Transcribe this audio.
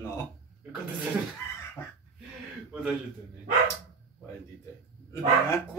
No. What are you doing? 43.